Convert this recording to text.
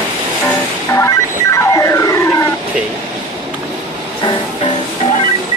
Tea.